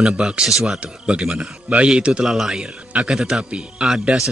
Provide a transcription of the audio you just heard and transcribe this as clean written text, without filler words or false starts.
Menebak sesuatu. Bagaimana? Bayi itu telah lahir, akan tetapi ada